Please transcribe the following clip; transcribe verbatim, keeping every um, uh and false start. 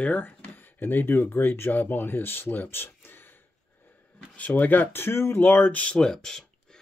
There, and they do a great job on his slips. So I got two large slips.